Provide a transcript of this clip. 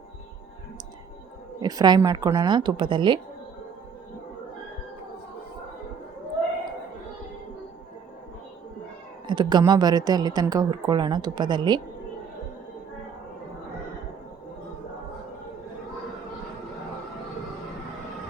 Fry ಮಾಡ್ಕೊಳ್ಳೋಣ ತುಪ್ಪದಲ್ಲಿ. ಅದು ಘಮ ಬರುತ್ತೆ, ಅಲ್ಲಿ ತನಕ ಹುರ್ಕೊಳ್ಳೋಣ ತುಪ್ಪದಲ್ಲಿ.